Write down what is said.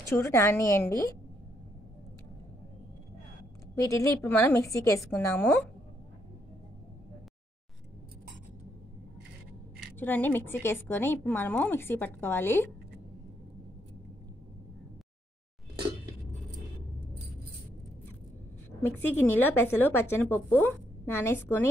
చూడు నానియండి. వీటిని ఇప్పుడు మనం మిక్సీకి వేసుకుందాము. చూడండి, మిక్సీకి వేసుకొని ఇప్పుడు మనము మిక్సీ పట్టుకోవాలి. మిక్సీ గిన్నెలో పెసలు పచ్చని పప్పు నానేసుకొని.